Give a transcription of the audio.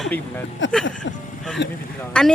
ปิ้งเหมือนกัน รอบนี้ไม่ผิดที่เรา อันนี้